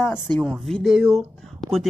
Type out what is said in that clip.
Se yon videyo kote.